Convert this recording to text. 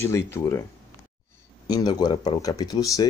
De leitura. Indo agora para o capítulo 6.